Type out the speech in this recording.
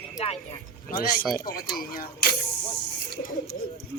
Faib.